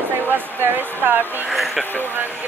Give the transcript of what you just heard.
I was very starving and so hungry.